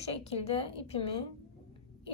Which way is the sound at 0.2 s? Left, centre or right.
Centre.